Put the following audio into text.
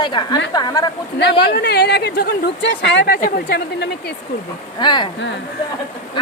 जाएगा। अभी तो हमारा कुछ नहीं है। না বলো না, এর আগে যখন ঢুকছে সাহেব এসে বলছে আমাদের নামে কেস করবে। হ্যাঁ। হ্যাঁ।